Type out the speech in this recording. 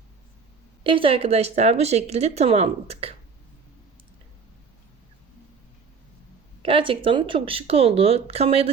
Evet arkadaşlar, bu şekilde tamamladık. Gerçekten çok şık oldu. Kamerada